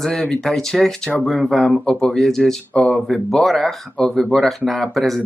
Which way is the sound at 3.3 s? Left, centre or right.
Centre.